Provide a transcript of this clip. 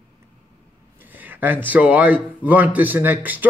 And so I learned this in external.